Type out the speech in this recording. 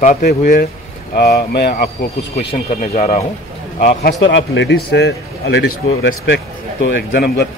बताते हुए मैं आपको कुछ क्वेश्चन करने जा रहा हूँ। खासतौर आप लेडीज से, लेडीज को रेस्पेक्ट तो एक जन्मगत।